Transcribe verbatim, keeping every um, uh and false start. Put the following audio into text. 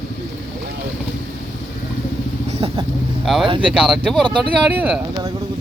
അവൻ കറക്റ്റ് പുറത്തോട്ട് ചാടിയതാ.